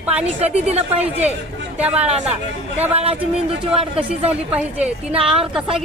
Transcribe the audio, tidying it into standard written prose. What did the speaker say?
पाणी कधी दिलं पाहिजे त्या बाळाला, त्या बाळाची मेंदूची वाढ कशी झाली पाहिजे, तिनं आहार कसा.